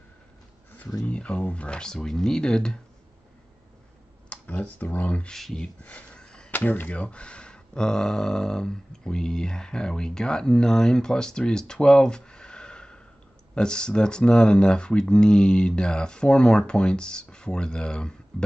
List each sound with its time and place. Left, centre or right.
0.7 s speech: left
4.3 s speech: left
5.3 s speech: centre
5.9 s a sound: left
6.5 s speech: left; by 18.1 s centre